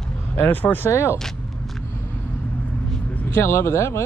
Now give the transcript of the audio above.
And it's for sale. You can't love it that much.